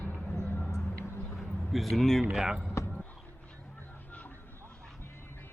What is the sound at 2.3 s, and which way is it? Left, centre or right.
Speech, centre.